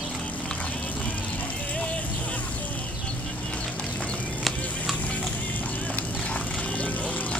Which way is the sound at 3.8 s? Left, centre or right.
Left.